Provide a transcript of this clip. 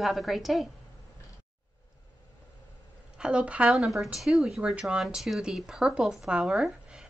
Have a great day. Hello, pile number 2. You were drawn to the purple flower.